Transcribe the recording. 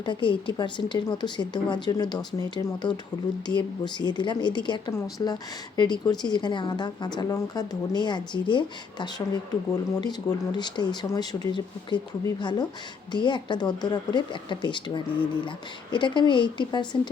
ওটাকে 80%-এর মতো সেদ্ধ হওয়ার জন্য 10 মিনিটের মতো হলুদ দিয়ে বসিয়ে দিলাম। এদিকে একটা মশলা রেডি করছি, যেখানে আদা, কাঁচা লঙ্কা, ধনে আর জিরে, তার সঙ্গে একটু গোলমরিচ। গোলমরিচটা এই সময় শরীরের পক্ষে খুবই ভালো। দিয়ে একটা দরদরা করে একটা পেস্ট বানিয়ে নিলাম। এটাকে আমি 80%-এর।